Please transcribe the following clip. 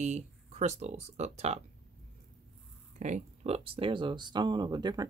Crystals up top. Okay, whoops, there's a stone of a different